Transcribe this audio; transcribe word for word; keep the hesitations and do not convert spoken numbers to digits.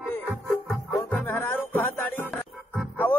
और उनके मेहरारू कहताड़ी। और।